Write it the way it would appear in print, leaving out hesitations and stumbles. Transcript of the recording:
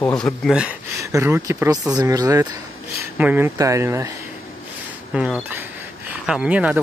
Холодно. Руки просто замерзают моментально. Вот. А мне надо.